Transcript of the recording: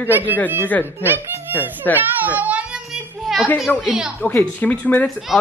You're good, you're good, you're good. Here, here, there, there. I want to make Happy Meal. Okay, no, okay, just give me 2 minutes.